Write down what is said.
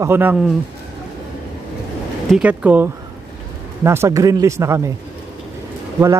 Ako ng ticket ko, nasa green list na kami. Wala.